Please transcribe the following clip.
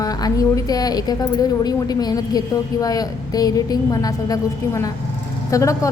आणि एवढी त्या एका एका व्हिडिओ एवढी मोठी मेहनत घेतो किंवा ते एडिटिंग म्हणा, सगळ्या गोष्टी म्हणा, सगळं.